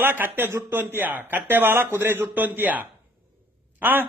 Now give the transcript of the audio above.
ಕತ್ತೆ ಜುಟ್ಟು ಅಂತೀಯ, ಕತ್ತೆ ಬಾಲ ಕುದುರೆ ಜುಟ್ಟು ಅಂತೀಯ. ಆ?